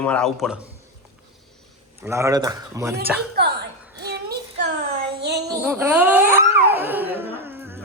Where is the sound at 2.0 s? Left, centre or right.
Centre.